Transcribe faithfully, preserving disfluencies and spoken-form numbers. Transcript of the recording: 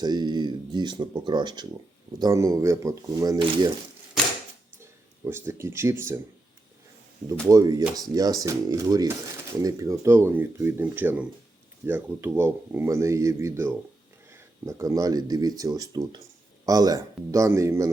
Це її дійсно покращило. В даному випадку в мене є ось такі чіпси, дубові, ясені і горіх. Вони підготовлені відповідним чином. Як готував, у мене є відео на каналі, дивіться ось тут. Але даний в мене.